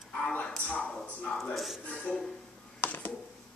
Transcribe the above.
I like tacos, not lettuce.